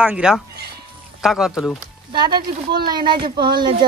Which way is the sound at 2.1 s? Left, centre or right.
Centre.